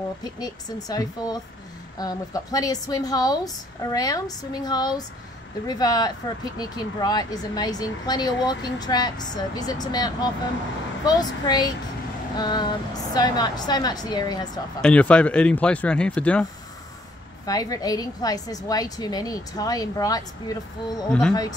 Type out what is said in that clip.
Picnics and so forth. We've got plenty of swim holes around, swimming holes. The river for a picnic in Bright is amazing. Plenty of walking tracks, a visit to Mount Hotham, Falls Creek. So much the area has to offer. And your favourite eating place around here for dinner? Favourite eating place, there's way too many. Thai in Bright's beautiful. All the